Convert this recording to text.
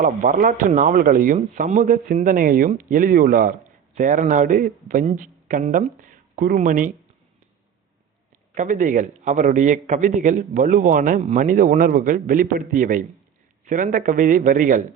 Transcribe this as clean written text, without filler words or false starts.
பல வரலாற்று நாவல்களையும் சமூக சிந்தனையையும் எழுதியுள்ளார். சேரநாடு, வஞ்சி கண்டம், குருமணி. கவிதைகள். அவருடைய கவிதைகள் வலுவான மனித உணர்வுகள் வெளிப்படுத்தியவை. சிறந்த கவிதை வரிகள்.